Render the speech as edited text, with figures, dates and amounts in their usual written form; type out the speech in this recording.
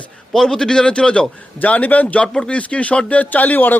পরবর্তী ডিজাইনে চলে যাও। যা নেবেন ঝটপট স্ক্রিনশট দিয়ে চাইলেই অর্ডার।